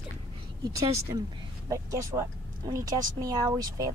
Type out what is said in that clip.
You test them, but guess what? When you test me, I always fail.